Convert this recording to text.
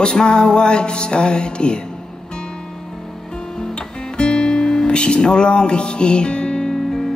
Was my wife's idea, but she's no longer here.